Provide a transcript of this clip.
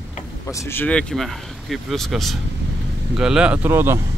Pasižiūrėkime, kaip viskas gale atrodo.